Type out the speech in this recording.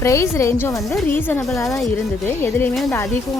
Price ரேஞ்சும் வந்து ரீசனபிளாக தான் இருந்தது. எதுலேயுமே வந்து அதிகம்.